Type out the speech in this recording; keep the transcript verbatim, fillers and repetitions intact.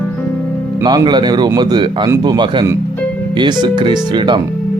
நாங்கள் அனைவரும் உமது அன்பு மகன் இயேசு கிறிஸ்துவிடம்.